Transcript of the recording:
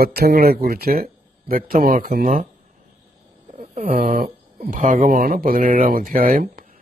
അബദ്ധങ്ങളെക്കുറിച്ച് വ്യക്തമാക്കുന്ന ഭാഗമാണ് 17-ാം അധ്യായം.